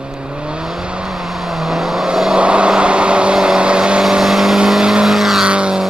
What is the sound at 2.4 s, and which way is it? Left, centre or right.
Vehicle, right.